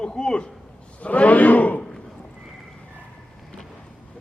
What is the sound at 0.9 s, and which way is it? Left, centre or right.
Speech, left.